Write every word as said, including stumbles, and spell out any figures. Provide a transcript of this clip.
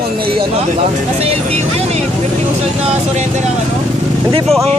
May ano, di ba? Nasa L T O yun eh. Refusal na surrender ang ano. Hindi po, ang